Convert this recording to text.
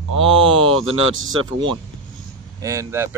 All the nuts except for one. And that